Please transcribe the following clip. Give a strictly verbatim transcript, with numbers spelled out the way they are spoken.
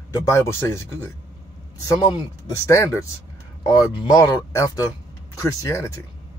the Bible says is good. Some of them, the standards are modeled after Christianity.